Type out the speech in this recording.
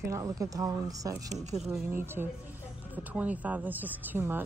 You're not looking at the Halloween section at Goodwill, you need to. But for 25, that's just too much.